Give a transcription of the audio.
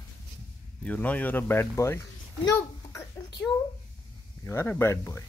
You know you're a bad boy? No, you? You are a bad boy.